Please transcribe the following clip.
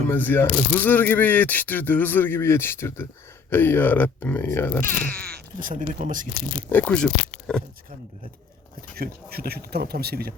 Yani Hızır gibi yetiştirdi, Hızır gibi yetiştirdi. Hey ya Rabbim, hey ya Rabbim. Dur da sana bebek maması getireyim, dur. Ne kuzum? Hadi karnını doyur hadi. Hadi şöyle şurada şurada, tamam seveceğim.